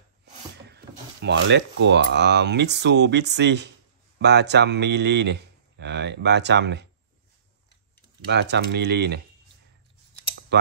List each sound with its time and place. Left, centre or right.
0.7 s speech: right
8.3 s speech: right
10.5 s speech: right